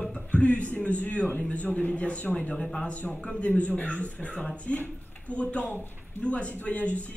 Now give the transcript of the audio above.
Plus ces mesures, les mesures de médiation et de réparation, comme des mesures de justice restaurative. Pour autant, nous, à Citoyens Justice,